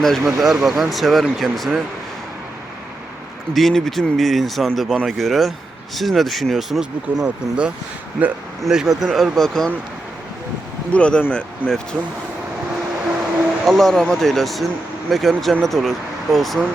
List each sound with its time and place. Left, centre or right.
0.0 s speech: centre
3.5 s speech: centre
7.1 s speech: right
7.4 s speech: centre
8.6 s speech: centre
10.9 s speech: centre
13.7 s speech: centre